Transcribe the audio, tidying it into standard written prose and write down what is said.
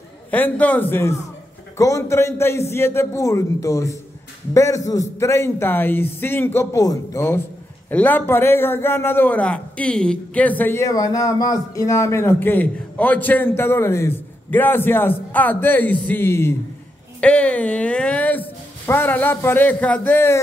Entonces, con 37 puntos versus 35 puntos, la pareja ganadora y que se lleva nada más y nada menos que $80 gracias a Daisy es para la pareja de...